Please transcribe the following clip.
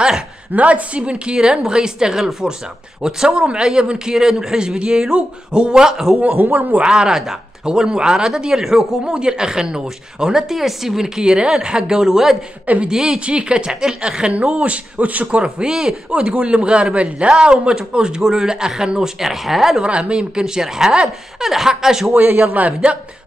ناض السي بن كيران بغى يستغل الفرصة، وتصوروا معايا بن كيران والحزب ديالو هو المعارضة، هو المعارضة ديال الحكومة وديال اخنوش. هنا تي السي بن كيران حقه الواد بديتي كتعطي الاخنوش وتشكر فيه وتقول للمغاربة لا وما تبقاوش تقولوا على اخنوش ارحال وراه ما يمكنش ارحال، على حقاش هو يلاه بدا.